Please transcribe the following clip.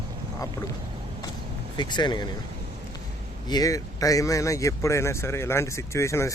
అప్పుడు ఫిక్స్ అయినా ఇక నేను ఏ టైం అయినా ఎప్పుడైనా సరే ఎలాంటి సిచ్యువేషన్ అయినా.